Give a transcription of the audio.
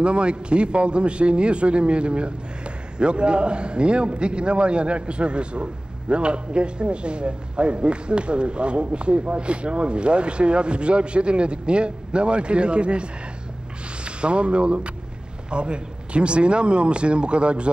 Ama keyif aldığımız şeyi niye söylemeyelim ya? Yok niye yok? De ki ne var yani, herkes söylüyorsun. Ne var? Geçti mi şimdi? Hayır geçtin tabii. Ama bu bir şey ifade etmiyor ama güzel bir şey ya. Biz güzel bir şey dinledik. Niye? Ne var ki ya? Tebrik ederiz. Tamam mı oğlum? Abi. Kimse inanmıyor mu senin bu kadar güzel